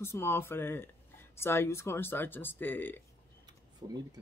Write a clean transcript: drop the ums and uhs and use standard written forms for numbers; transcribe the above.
Small for that. So I use cornstarch instead. For me, because.